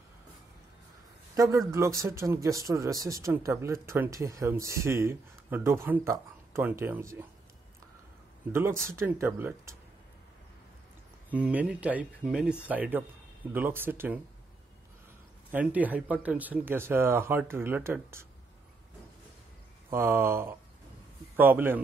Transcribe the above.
Tablet duloxetine gastro-resistant tablet 20 mg, Duvanta 20 mg. Duloxetine tablet, many type, many side of duloxetine, anti-hypertension, heart related problem.